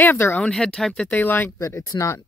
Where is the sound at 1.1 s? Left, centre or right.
Left.